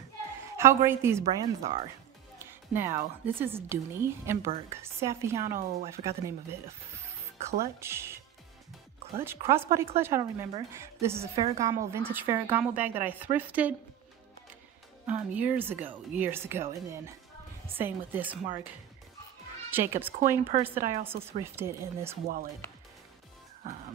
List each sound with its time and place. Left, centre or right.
0.6 s speech: centre
5.4 s speech: right
7.6 s speech: centre
9.2 s speech: centre
15.0 s a woman's voice: centre
19.7 s speech: centre